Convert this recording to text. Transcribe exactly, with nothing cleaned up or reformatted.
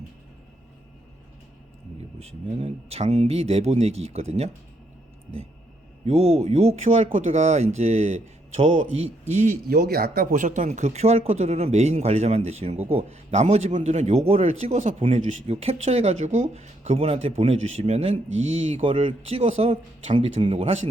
여기 보시면은 장비 내보내기 있거든요. 네. 요, 요 큐알 코드가 이제 저, 이, 이, 여기 아까 보셨던 그 큐알 코드로는 메인 관리자만 되시는 거고, 나머지 분들은 요거를 찍어서 보내주시, 요 캡처해가지고 그분한테 보내주시면은 이거를 찍어서 장비 등록을 하시는.